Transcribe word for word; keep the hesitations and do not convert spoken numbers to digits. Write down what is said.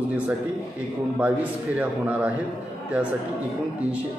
योजनेसाठी एकूण बावीस फेऱ्या होणार आहेत. त्यासाठी एकूण तीनशे.